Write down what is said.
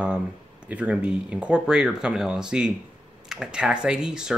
If you're going to be incorporated or become an LLC, a tax ID.